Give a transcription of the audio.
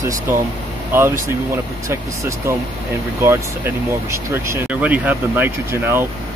System. Obviously, we want to protect the system in regards to any more restrictions. We already have the nitrogen out.